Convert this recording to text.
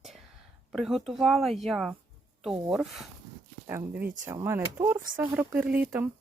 Приготувала я торф. Так, дивіться, у мене торф з агроперлітом.